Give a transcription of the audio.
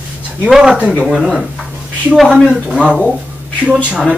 자, 이와 같은 경우에는 필요하면 동하고 필요치 않으면